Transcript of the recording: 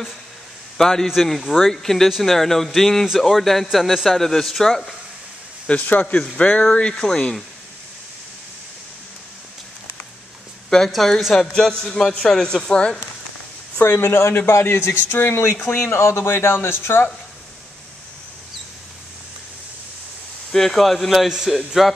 Body's in great condition. There are no dings or dents on this side of this truck. This truck is very clean. Back tires have just as much tread as the front. Frame and underbody is extremely clean all the way down this truck. Vehicle has a nice drop.